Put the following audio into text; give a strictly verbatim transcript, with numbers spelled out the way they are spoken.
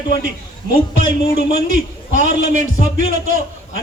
ముప్పై మూడు మంది పార్లమెంట్ సభ్యులతో.